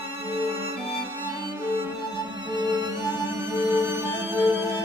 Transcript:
(no speech)